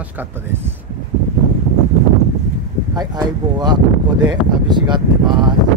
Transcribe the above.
しかったです。はい、相棒はここで寂しがってます。